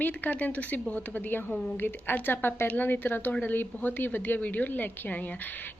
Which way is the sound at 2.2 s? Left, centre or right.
Left.